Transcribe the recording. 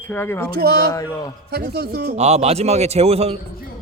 최악의 마무리입니다 이거. 사격 선수. 아, 마지막에 재호 선.